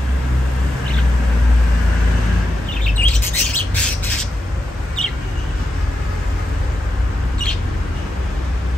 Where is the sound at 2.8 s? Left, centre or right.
Centre.